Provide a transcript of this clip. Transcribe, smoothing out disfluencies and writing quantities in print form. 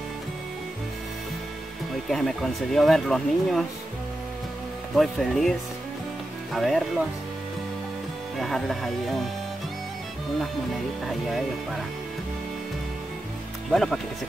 Hoy que se me concedió ver los niños, voy feliz a verlos y dejarles ahí unas moneditas ahí a ellos para, bueno, para que se